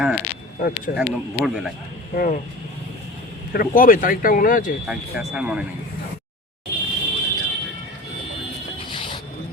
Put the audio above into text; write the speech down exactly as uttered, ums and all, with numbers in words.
হ্যাঁ। আচ্ছা। একদম ভোরবেলায়। হ্যাঁ, সেটা কবে, তারিখটা মনে আছে? তারিখটা স্যার মনে নেই।